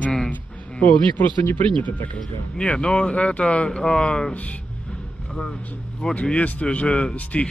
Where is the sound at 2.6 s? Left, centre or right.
Left.